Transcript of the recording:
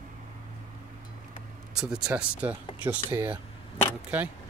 To the tester just here. Okay.